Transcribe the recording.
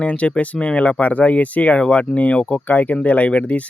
అని చెప్పేసి మేము ఇలా పరదా వేసి వాటిని ఒక్కొక్క కాయ కింద ఇలా విడదీసి.